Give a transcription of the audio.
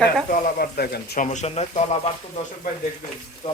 কাকা? তলাবার দেখেন, সমস্যা নয়, তলাবার তো দর্শক ভাই দেখবেন।